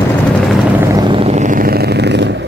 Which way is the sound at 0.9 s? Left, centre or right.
Centre.